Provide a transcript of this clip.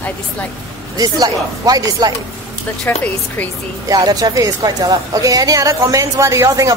I dislike. Dislike. Why dislike? The traffic is crazy. Yeah, the traffic is quite jialat. Okay, any other comments? What do you all think?